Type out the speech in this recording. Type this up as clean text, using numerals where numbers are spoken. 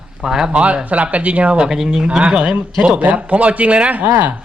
ขวาครับ อ๋อสลับกันยิงใช่ไหมครับผม สลับกันยิงยิงยิงก่อนให้จบเลยครับ ผมเอาจริงเลยนะ อ่า